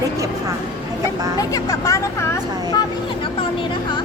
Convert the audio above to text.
ได้เก็บค่ะ ให้กลับบ้าน ไม่เก็บกลับบ้านนะคะ ใช่ ภาพที่เห็นนะตอนนี้นะคะ